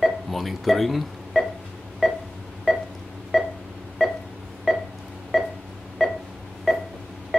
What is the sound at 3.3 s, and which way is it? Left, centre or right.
Pulse, centre.